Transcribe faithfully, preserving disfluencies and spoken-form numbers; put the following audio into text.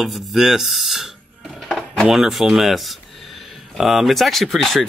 Of this wonderful mess. Um, it's actually pretty straightforward.